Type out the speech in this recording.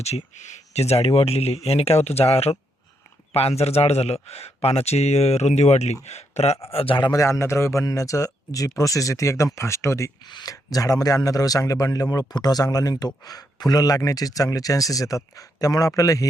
जी जाडी वाढलेली, याने काय होतं, पान जर जाड झालं, पानाची रुंदी वाढली तर झाडामध्ये अन्नद्रव्य बनण्याचं जी प्रोसेस आहे ती एकदम फास्ट होती. झाडामध्ये अन्नद्रव्य चांगले बनल्यामुळं फुटवा चांगला निघतो, फुलं लागण्याचे चांगले चान्सेस येतात. त्यामुळं आपल्याला हे.